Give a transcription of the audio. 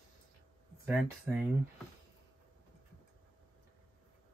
Vent thing.